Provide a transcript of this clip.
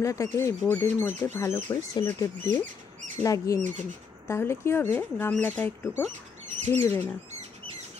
গামলাটাকে এই বোর্ডের মধ্যে ভালো করে সেলোটেপ দিয়ে লাগিয়ে নেবেন, তাহলে কি হবে, গামলাটা একটুকু হিলবে না।